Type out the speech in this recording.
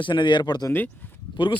అనేది ఏర్పడుతుంది. పురుగు.